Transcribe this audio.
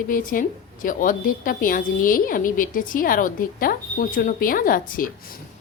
পেয়েছেন যে অর্ধেকটা পেঁয়াজ নিয়েই আমি বেটেছি আর অর্ধেকটা কুচনো পেঁয়াজ আছে।